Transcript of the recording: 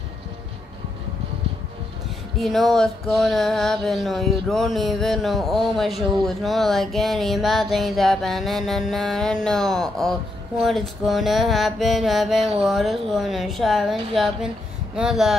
Do you know what's gonna happen? No, you don't even know. Oh, my show, it's not like any bad things happen. And no, oh, what is gonna happen, happen, what is gonna happen, happen. Not like.